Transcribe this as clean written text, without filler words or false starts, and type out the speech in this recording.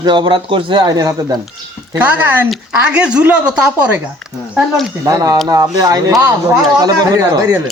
আপনি অপরাধ করছে, আইনের হাতে দেন। ঠিক আছে? কাকা, আগে ঝুলাবো তারপরে গা। না না না, আপনি আইনের হ্যাঁ, তাহলে বলবেন আরো।